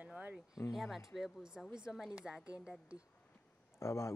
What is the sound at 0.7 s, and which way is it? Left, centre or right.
Speech, centre.